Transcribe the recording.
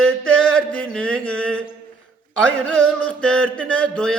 Derdini, ayrılık derdine doya.